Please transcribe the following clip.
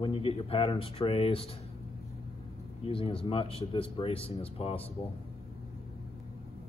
When you get your patterns traced, using as much of this bracing as possible.